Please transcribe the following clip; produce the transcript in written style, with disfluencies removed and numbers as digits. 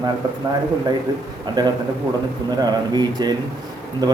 44 കൊല്ലമായിട്ട് അദ്ദേഹത്തിന്റെ കൂടെ നിൽക്കുന്ന ഒരാളാണ്. വീഴ്ചയിലും എന്താ.